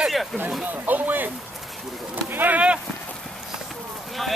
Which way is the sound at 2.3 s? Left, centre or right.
Right.